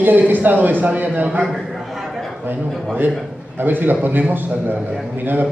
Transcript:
¿Ella de qué estado es? ¿Sabe alguien? Bueno, a ver si la ponemos a la nominada.